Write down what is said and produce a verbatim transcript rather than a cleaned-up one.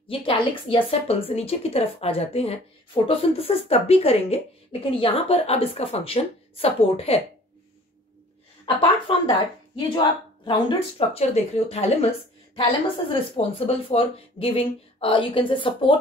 ये कैलिक्स या सेपल्स नीचे की तरफ आ जाते हैं। फोटोसिंथेसिस तब भी करेंगे, लेकिन यहां पर अब इसका फंक्शन सपोर्ट है। Apart from that, ये जो आप राउंडेड स्ट्रक्चर देख रहे हो thalamus, thalamus is responsible for giving you can say support.